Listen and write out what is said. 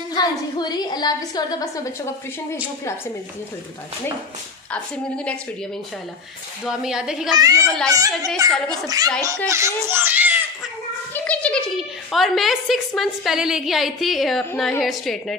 हाँ जी हुरी, अल्लाह हाफिज़ कर दो। बस मैं बच्चों का ट्यूशन भेजूँ, फिर आपसे मिलती हूँ थोड़ी देर बाद। नहीं, आपसे मिलूंगी नेक्स्ट वीडियो में इंशाल्लाह। दुआ में याद रखिएगा, वीडियो को लाइक कर दें, चैनल को सब्सक्राइब कर दें। और मैं 6 मंथ्स पहले लेके आई थी अपना हेयर स्ट्रेटनर।